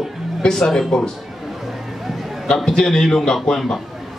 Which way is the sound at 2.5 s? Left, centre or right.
Centre.